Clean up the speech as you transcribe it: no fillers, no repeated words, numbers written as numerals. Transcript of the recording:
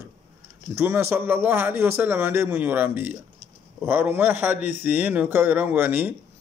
Mtume sallallahu alaihi wasallam ndiye mwenye urambia. Harumwa hadithi yinu ikao irengwa ni.